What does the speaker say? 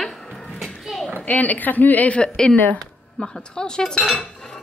En ik ga het nu even in de magnetron zetten.